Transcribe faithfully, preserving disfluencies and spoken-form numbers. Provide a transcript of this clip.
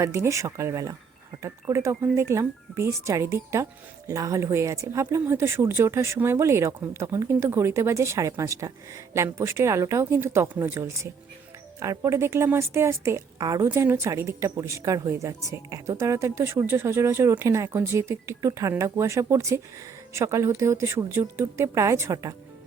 দিনের সকালবেলা হঠাৎ করে তখন দেখলাম বেশ চারিদিকটা লাল হয়ে আছে। ভাবলাম হয়তো সূর্য ওঠার সময় বলে এরকম। তখন কিন্তু ঘড়িতে বাজে সাড়ে পাঁচটা, ল্যাম্পপোস্টের আলোটাও কিন্তু তখনও জ্বলছে। তারপরে দেখলাম আস্তে আস্তে আরও যেন চারিদিকটা পরিষ্কার হয়ে যাচ্ছে। এত তাড়াতাড়ি তো সূর্য সচরাচর ওঠে না, এখন যেহেতু একটু একটু ঠান্ডা কুয়াশা পড়ছে, সকাল হতে হতে সূর্য উঠতে উঠতে প্রায় ছটা।